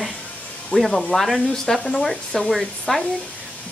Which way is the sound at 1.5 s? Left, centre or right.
Centre.